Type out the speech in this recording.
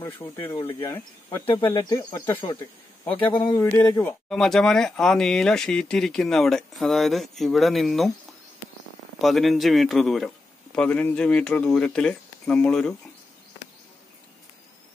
നമ്മൾ ഷൂട്ട് ചെയ്ത് കൊള്ളുകയാണ്. ഒറ്റ പെല്ലറ്റ്, ഒറ്റ ഷോട്ട്. ഓക്കെ, അപ്പൊ നമുക്ക് വീഡിയോയിലേക്ക് പോവാം. മച്ചമാനെ, ആ നീല ഷീറ്റ് ഇരിക്കുന്ന അവിടെ, അതായത് ഇവിടെ നിന്നും 15 മീറ്റർ ദൂരം, 15 മീറ്റർ ദൂരത്തിൽ നമ്മളൊരു